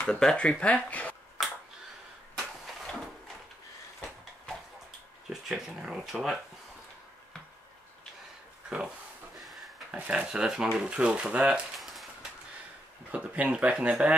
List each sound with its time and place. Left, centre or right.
0.0 s speech: centre
2.3 s vehicle: centre
5.3 s speech: centre
8.6 s a sound: centre
9.4 s a sound: centre
9.8 s speech: right
10.2 s speech: centre
11.8 s a sound: centre
13.1 s speech: right